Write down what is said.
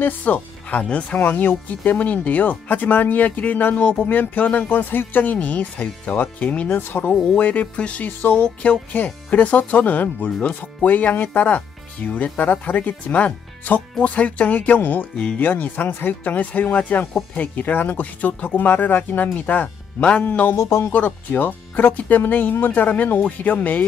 했어 하는 상황이 오기 때문인데요. 하지만 이야기를 나누어 보면 변한 건 사육장이니 사육자와 개미는 서로 오해를 풀 수 있어. 오케이 오케이. 그래서 저는 물론 석고의 양에 따라 비율에 따라 다르겠지만 석고 사육장의 경우 1년 이상 사육장을 사용하지 않고 폐기를 하는 것이 좋다고 말을 하긴 합니다. 만 너무 번거롭지요. 그렇기 때문에 입문자라면 오히려 매일